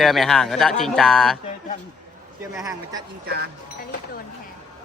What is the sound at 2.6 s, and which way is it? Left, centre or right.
Speech, centre.